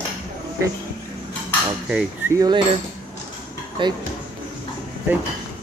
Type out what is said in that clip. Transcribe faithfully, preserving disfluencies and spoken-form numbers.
Okay. Okay, see you later. Hey. Hey.